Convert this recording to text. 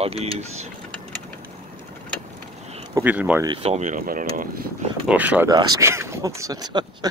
Doggies. Hope you didn't mind me filming them. I don't know. A little shy to ask people sometimes.